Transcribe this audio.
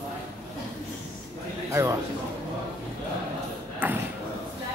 Ayiwa.